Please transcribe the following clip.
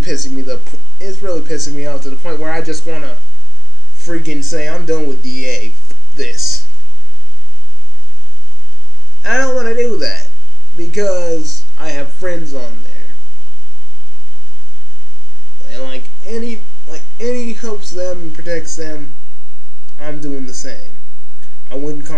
Pissing me off to the point where I just want to freaking say I'm done with DA. This. I don't want to do that because I have friends on there. And like any helps them and protects them, I'm doing the same. I wouldn't.